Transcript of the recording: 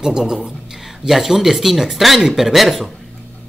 Y hacia un destino extraño y perverso.